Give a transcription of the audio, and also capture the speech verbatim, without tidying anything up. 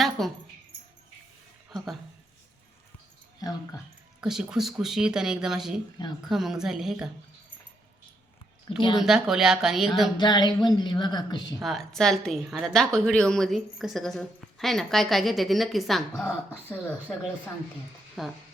दाखव. हो का? हो का? कशी खुसखुशीत आणि एकदम अशी हो का? खमंग झाली आहे का? तोडून दाखवले आकाने एकदम. हा, जाळी बनली बघा कशी. हा, चालतंय. आता दाखव व्हिडिओमध्ये कसं कसं आहे ना, काय काय घेते ते नक्की सांग. हा, सगळं सगळं सांगते आता. हा.